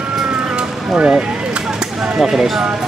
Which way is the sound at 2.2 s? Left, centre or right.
Centre.